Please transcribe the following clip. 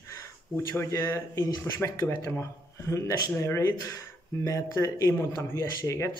Úgyhogy én itt most megkövetem a National Rail, mert én mondtam hülyeséget.